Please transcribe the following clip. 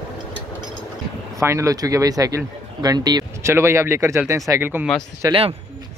Final हो चुकी है भाई साइकिल घंटी। चलो भाई अब लेकर चलते हैं साइकिल को, मस्त चलें अब।